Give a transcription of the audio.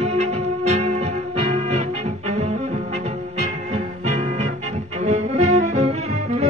(no speech)